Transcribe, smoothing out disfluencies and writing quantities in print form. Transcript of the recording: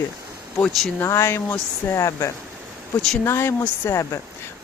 Починаємо з себе. Починаємо з себе.